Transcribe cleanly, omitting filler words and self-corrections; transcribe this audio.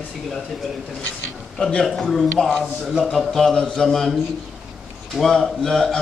Siglate a livello internazionale. قد يقول البعض لقد طال الزمن ولا.